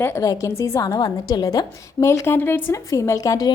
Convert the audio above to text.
Vacancies ആണ് വന്നിട്ടുള്ളത്. Mail കാൻഡിഡേറ്റ്സിനും female.